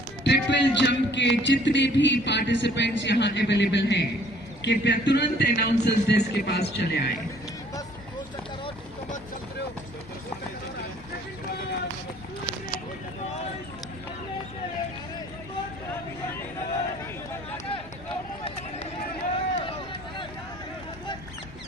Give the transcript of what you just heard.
Triple jump के जितने भी पार्टिसिपेंट्स यहाँ अवेलेबल हैं, कृपया तुरंत अनाउंसर्स डेस्क के पास चले आए।